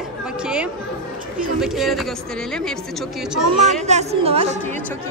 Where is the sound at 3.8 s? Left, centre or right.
Centre.